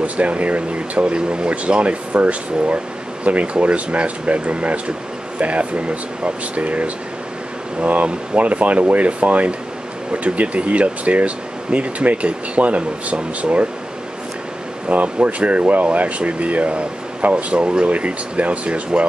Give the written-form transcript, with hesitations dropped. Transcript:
Was down here in the utility room, which is on a first floor. Living quarters, master bedroom, master bathroom is upstairs. Wanted to find a way to find or to get the heat upstairs. Needed to make a plenum of some sort. Works very well actually. The pellet stove really heats the downstairs well.